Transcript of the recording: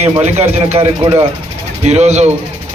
మల్లికార్జున గారికి కూడా ఈరోజు.